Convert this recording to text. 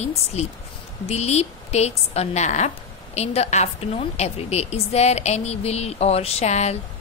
Sleep. Dilip takes a nap in the afternoon every day. Is there any will or shall?